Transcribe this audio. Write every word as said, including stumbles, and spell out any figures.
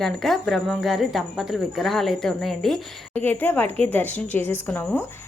కనుక బ్రహ్మం గారి దంపతుల విగ్రహాలు అయితే ఉన్నాయండి. అయితే వాటికి దర్శనం చేసేసుకున్నాము.